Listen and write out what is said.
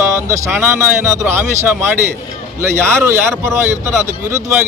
ಒಂದಷ್ಟು ಹಣನ ಏನಾದರೂ ಆಮಿಷ ಮಾಡಿ, ಇಲ್ಲ ಯಾರು ಯಾರ ಪರವಾಗಿರ್ತಾರೋ ಅದಕ್ಕೆ ವಿರುದ್ಧವಾಗಿ.